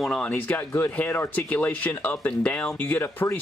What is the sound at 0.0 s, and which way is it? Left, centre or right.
Speech, centre.